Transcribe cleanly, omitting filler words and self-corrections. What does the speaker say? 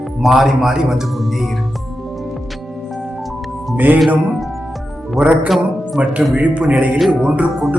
மாறி மாறி வந்து கொண்டே இருக்கும். மேலும் உறக்கம் மற்றும் விழிப்பு நிலைகளில் ஒன்றுக்கொன்று.